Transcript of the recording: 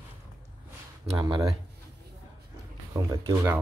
Nằm ở đây, không phải kêu gào.